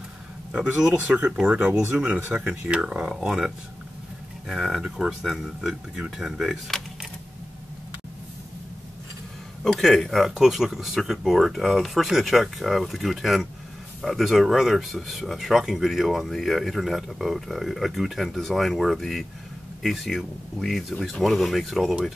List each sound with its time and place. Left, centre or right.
0.9 s speech: right
1.7 s speech: right
2.0 s speech: right; by 4.8 s centre
4.8 s speech: centre
5.2 s speech: centre
9.8 s speech: centre